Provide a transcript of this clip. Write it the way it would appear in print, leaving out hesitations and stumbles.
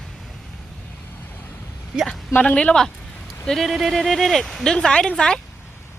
อย่ามาทางนี้แล้วว่ะ เดี๋ยวเดี๋ยวเดี๋ยวเดี๋ยวเดี๋ยวดึงสายดึงสาย